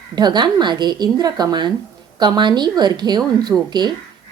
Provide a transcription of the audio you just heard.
ढगांमागे इंद्रकमान, कमानीवर घेऊन झोके.